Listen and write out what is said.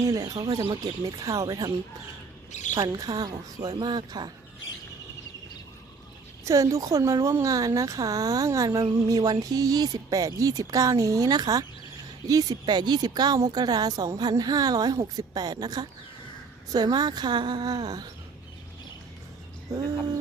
นี่แหละเขาก็จะมาเก็บเม็ดข้าวไปทำ พันธุ์ข้าวสวยมากค่ะ เชิญทุกคนมาร่วมงานนะคะ งานมันมีวันที่ 28 29 นี้นะคะ 28 29 มกราคม 2568 นะคะ สวยมากค่ะ